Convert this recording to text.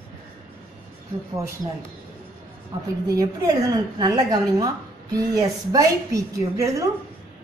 Proportional. அப்போ இதை எப்படி எழுதணும்? நல்லா கவனிங்கம்மா. PS by PQ எப்படி எழுதணும்?